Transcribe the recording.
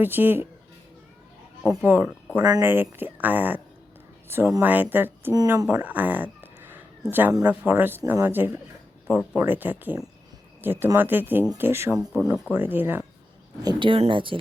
নবীজির ওপর কোরআনের একটি আয়াত, সূরা মায়েদার 3 নম্বর আয়াত, যা আমরা ফরজ নামাজের পর পড়ে থাকি, যে তোমাদের দিনকে সম্পূর্ণ করে দিলাম, এটিও নাজিল।